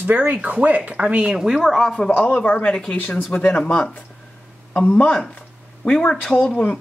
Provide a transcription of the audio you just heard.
Very quick. I mean, we were off of all of our medications within a month. A month. We were told when